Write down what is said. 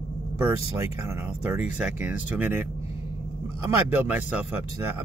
Bursts like, I don't know, 30 seconds to a minute. I might build myself up to that.